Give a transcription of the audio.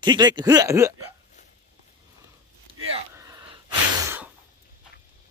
Kick leg, hua, hua. Yeah.